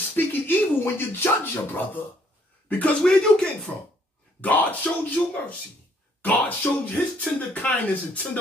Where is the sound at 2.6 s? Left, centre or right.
Left.